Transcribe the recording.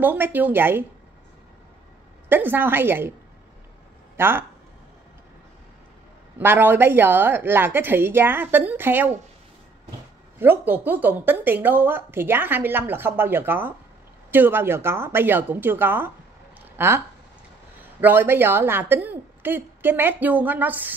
Mét vuông vậy? Tính sao hay vậy? Đó. Mà rồi bây giờ là cái thị giá tính theo, rốt cuộc cuối cùng tính tiền đô á, thì giá 25 là không bao giờ có, chưa bao giờ có, bây giờ cũng chưa có. Đó. Rồi bây giờ là tính cái mét vuông á, nó.